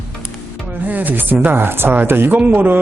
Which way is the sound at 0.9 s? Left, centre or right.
Right.